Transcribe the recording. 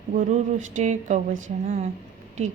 गुरुवृष्टे कवचन.